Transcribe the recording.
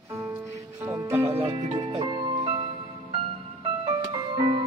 Khom ta la video bhai.